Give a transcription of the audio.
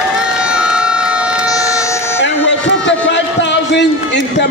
And with 55,000 in